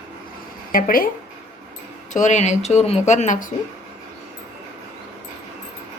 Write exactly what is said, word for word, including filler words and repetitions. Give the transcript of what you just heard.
આપણે ચોરીને ચૂરમું કરી નાખશું.